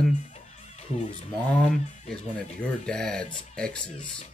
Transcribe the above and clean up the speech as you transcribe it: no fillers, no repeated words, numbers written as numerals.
Whose mom is one of your dad's exes.